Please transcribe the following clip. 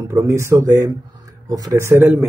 Compromiso de ofrecer el